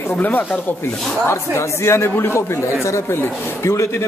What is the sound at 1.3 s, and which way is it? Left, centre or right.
Speech, left.